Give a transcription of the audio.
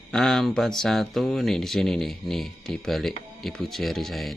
A41 nih di sini nih di balik ibu jari saya.